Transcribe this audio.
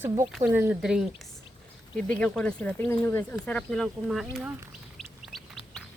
Subok ko na na drinks. Bibigyan ko na sila. Tingnan nyo guys, ang sarap nilang kumain, oh.